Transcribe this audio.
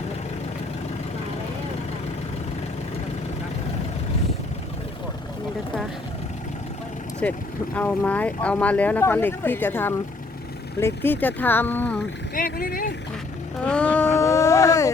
นี่นะคะ เสร็จเอาไม้เอามาแล้วนะคะ เหล็กที่จะทำ เหล็กที่จะทำ เอ้ย